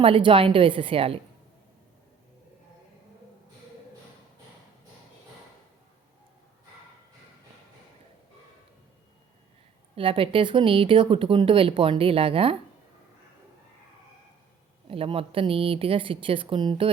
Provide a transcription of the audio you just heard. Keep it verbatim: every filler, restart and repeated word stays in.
మళ్ళీ జాయింట్ వేసేసేయాలి. ఇలా పెట్టేసుకుని నీట్గా కుట్టుకుంటూ వెళ్ళిపోండి. ఇలాగా ఇలా మొత్తం నీట్గా స్టిచ్ చేసుకుంటూ.